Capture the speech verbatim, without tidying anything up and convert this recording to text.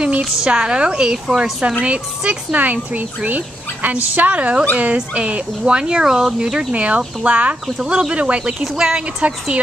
Meet Shadow, eight four seven eight, six nine three three. And Shadow is a one-year-old neutered male, black with a little bit of white, like he's wearing a tuxedo.